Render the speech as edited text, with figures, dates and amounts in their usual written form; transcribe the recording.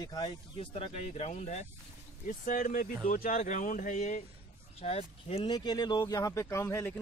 दिखाए कि किस तरह का ये ग्राउंड है। इस साइड में भी दो चार ग्राउंड है। ये शायद खेलने के लिए लोग यहाँ पे कम है, लेकिन।